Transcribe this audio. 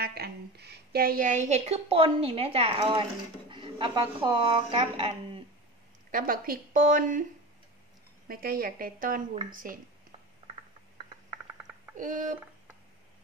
กอันใหญ่ๆ เฮ็ดคือป่นนี่แหมจ้ะ เอาปลาข่อกับบักพริกป่น แม่ไก่อยากได้ตอนวุ้นเส้น อึบ